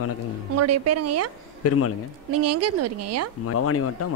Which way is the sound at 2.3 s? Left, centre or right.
Right.